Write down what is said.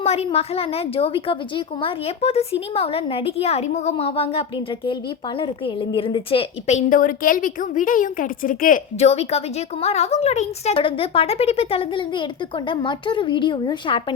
குமாரின் மகளான ஜோவிகா விஜயகுமார் எப்போது சினிமாவில் நடிகையா அறிமுகமாவாங்க அப்படின்ற கேள்வி பலருக்கு எழும்பியிருந்துச்சு. இப்ப இந்த ஒரு கேள்விக்கும் விடையும் கிடைச்சிருக்கு. ஜோவிகா விஜயகுமார் அவங்களோட இன்ஸ்டா தொடர்ந்து படப்பிடிப்பு தளத்திலிருந்து எடுத்துக்கொண்ட மற்றொரு வீடியோவையும் ஷேர் பண்ணி.